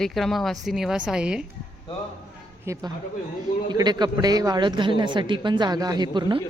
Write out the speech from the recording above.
परिक्रमावासी निवास आहे. हे पहा, इकडे कपडे वाळत घालण्यासाठी पण जागा आहे पूर्ण.